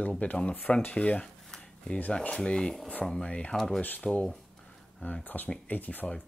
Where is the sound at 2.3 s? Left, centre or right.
Centre.